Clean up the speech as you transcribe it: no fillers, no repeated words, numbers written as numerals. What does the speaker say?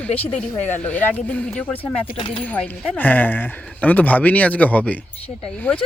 বেশি দেরি হয়ে গেল। এর আগের দিন ভিডিও করেছিলাম, এতটা দেরি হয়নি, তাই না? হ্যাঁ, আমি তো ভাবিনি আজকে হবে। সেটাই হয়েছে।